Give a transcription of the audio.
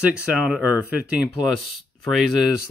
6 sound or 15 plus phrases.